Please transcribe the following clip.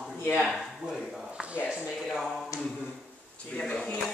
Yeah. Way up. Yeah, to make it all. Mm-hmm. You have a huge.